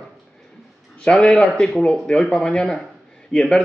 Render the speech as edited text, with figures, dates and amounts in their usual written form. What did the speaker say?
Sale l'artículu de Hoy pa Mañana y en vez